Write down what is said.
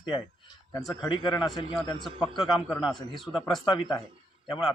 आहेत, त्यांचं खडीकरण असेल किंवा त्यांचं पक्कं काम करणं असेल, हे सुद्धा प्रस्तावित आहे. त्यामुळे.